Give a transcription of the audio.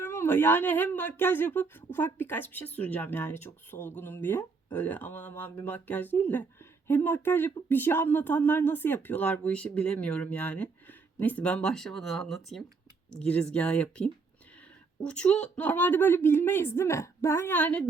Ama yani hem makyaj yapıp ufak birkaç bir şey süreceğim yani çok solgunum diye. Öyle aman aman bir makyaj değil de hem makyaj yapıp bir şey anlatanlar nasıl yapıyorlar bu işi bilemiyorum yani. Neyse ben başlamadan anlatayım. Girizgahı yapayım. Uçu normalde böyle bilmeyiz değil mi? Ben yani.